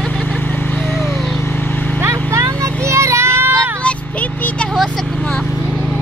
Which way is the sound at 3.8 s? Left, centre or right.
Centre.